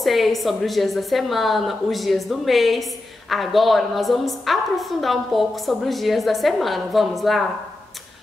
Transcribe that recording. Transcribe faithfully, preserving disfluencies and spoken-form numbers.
Vocês sobre os dias da semana, os dias do mês. Agora nós vamos aprofundar um pouco sobre os dias da semana. Vamos lá?